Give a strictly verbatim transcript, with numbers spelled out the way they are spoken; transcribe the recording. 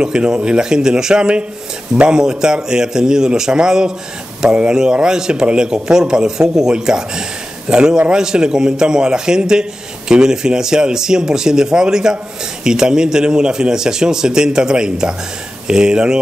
Que, no, que la gente nos llame, vamos a estar eh, atendiendo los llamados para la nueva Ranger, para el EcoSport, para el Focus o el K. La nueva Ranger le comentamos a la gente que viene financiada el cien por ciento de fábrica y también tenemos una financiación setenta treinta. Eh, la nueva